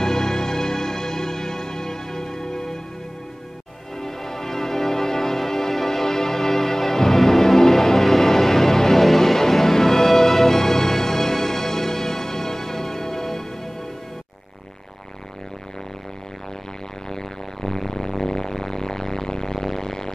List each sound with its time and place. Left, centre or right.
0.0 s music: centre
4.0 s music: centre
17.1 s music: centre